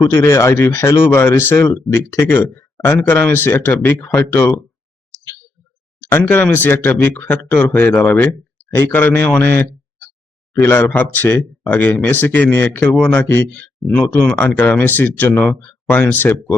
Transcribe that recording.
ফিউচারে ID value বা resale দিক থেকে আনকারা মেসি একটা বিগ ফ্যাক্টর হয়ে দাঁড়াবে। এই কারণে অনেক প্লেয়ার ভাবছে, আগে মেসিকে নিয়ে খেলবো নাকি নতুন আনকারা মেসির জন্য পয়েন্ট সেভ করব।